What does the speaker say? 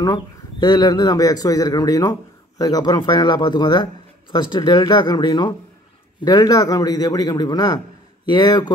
இதிலேருந்து நம்ம X Y Z கண்டுபிடிக்கணும். அதுக்கப்புறம் ஃபைனலாக பார்த்துக்கோ. அதை ஃபஸ்ட்டு டெல்டா கண்டுபிடிக்கணும். டெல்டா கண்டுபிடிக்கிறது எப்படி கண்டுபிடிப்போம்னா, ஏ.